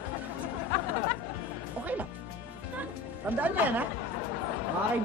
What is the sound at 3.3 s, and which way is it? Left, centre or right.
Speech, right.